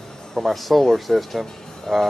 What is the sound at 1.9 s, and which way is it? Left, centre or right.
Music, centre.